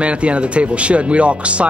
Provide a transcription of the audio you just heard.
Man at the end of the table should. We'd all sign.